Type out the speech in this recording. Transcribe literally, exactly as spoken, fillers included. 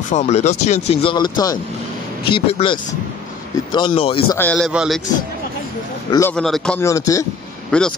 Family. Just change things all the time. Keep it blessed. It don't know. It's a higher level, Alex. Loving of the community. We just